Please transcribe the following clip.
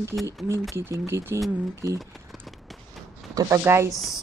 Minky, Tinky, Tinky. Ito guys.